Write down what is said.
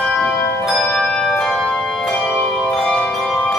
(no speech)